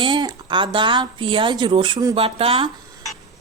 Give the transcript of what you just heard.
আদা, পেঁয়াজ, রসুন বাটা।